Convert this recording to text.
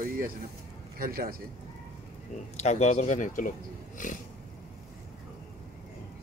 আছে না, ফাইলটা আছে। থাক, ধরা দরকার নেই, চলো।